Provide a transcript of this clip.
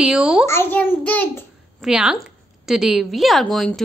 You? I am good. Priyank, today we are going to